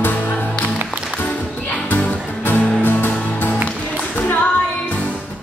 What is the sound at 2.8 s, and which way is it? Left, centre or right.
Music, left.